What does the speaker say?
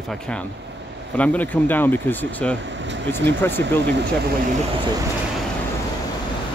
If I can. But I'm going to come down because it's an impressive building whichever way you look at it.